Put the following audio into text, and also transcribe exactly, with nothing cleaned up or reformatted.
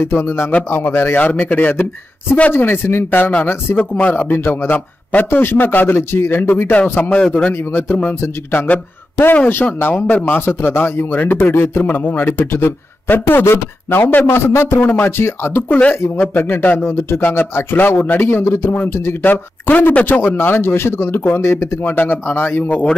வந்திருந்தாங்க. அவங்க வேற யாருமே கிடையாது, சிவாஜி கணேசனின் பேரனான சிவகுமார் அப்படின்றவங்க தான். பத்து வருஷமா காதலிச்சு ரெண்டு வீட்டாரும் சம்மதத்துடன் இவங்க திருமணம் செஞ்சுக்கிட்டாங்க. போன வருஷம் நவம்பர் மாசத்துல தான் இவங்க ரெண்டு பேருடைய திருமணமும் நடைபெற்றது. தற்போது நவம்பர் மாசம் தான் திருமணமாச்சு, அதுக்குள்ள இவங்க பிரெக்னெண்டா வந்து வந்துட்டு இருக்காங்க. ஆக்சுவலா ஒரு நடிகை வந்துட்டு திருமணம் செஞ்சுக்கிட்டா குறைந்தபட்சம் ஒரு நாலஞ்சு வருஷத்துக்கு வந்துட்டு குழந்தையை பெற்றுக்க மாட்டாங்க. ஆனா இவங்க